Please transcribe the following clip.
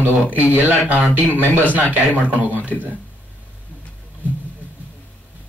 ಈ ಎಲ್ಲ team members ನ ಕ್ಯಾರಿ ಮಾಡ್ಕೊಂಡು ಹೋಗುವಂತಿದೆ.